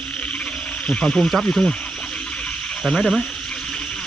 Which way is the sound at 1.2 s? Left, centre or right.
Centre.